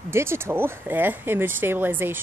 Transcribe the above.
Digital image stabilization.